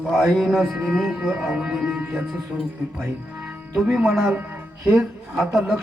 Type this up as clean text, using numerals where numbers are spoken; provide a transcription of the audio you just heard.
पाहिन श्रीमुख आवडीने, त्याचं स्वरूप मी पाहिन. तुम्ही म्हणाल हे आता लक्ष.